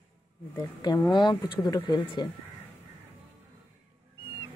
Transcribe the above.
দেখ কেমন পুচকু দুটো খেলছে।